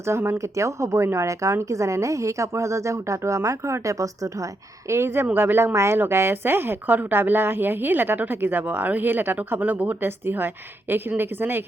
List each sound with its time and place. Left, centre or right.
0.1 s speech: right
4.9 s a woman's voice: right